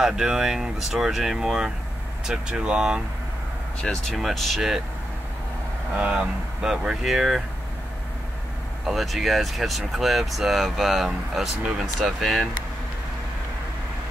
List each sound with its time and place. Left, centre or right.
0.0 s speech: centre
3.8 s speech: centre
4.2 s speech: centre
5.9 s speech: right
7.0 s speech: centre
8.8 s speech: centre